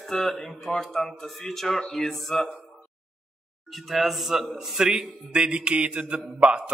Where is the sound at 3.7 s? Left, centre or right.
Centre.